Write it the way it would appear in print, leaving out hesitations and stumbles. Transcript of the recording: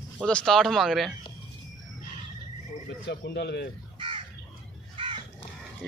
اوہدا 67 منگ رہے آ۔ بچہ کنڈل وے۔